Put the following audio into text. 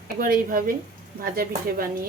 একবার এইভাবে ভাজা পিঠে বানিয়ে।